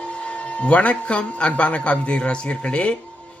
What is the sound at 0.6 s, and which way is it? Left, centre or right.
A woman's voice, left.